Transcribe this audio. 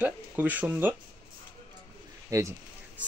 খুবই সুন্দর। এই যে।